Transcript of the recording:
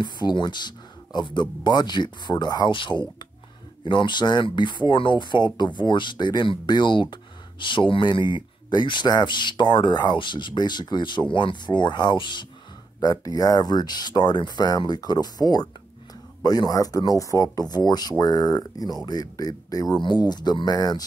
Influence of the budget for the household. You know what I'm saying? Before no fault divorce, they didn't build so many. They used to have starter houses. Basically, it's a one-floor house that the average starting family could afford. But, you know, after no fault divorce where, you know, they removed the man's